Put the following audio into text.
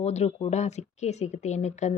ಹೋದರೂ ಕೂಡ ಸಿಕ್ಕೇ ಸಿಗುತ್ತೆ. ಏನಕ್ಕಂದರೆ.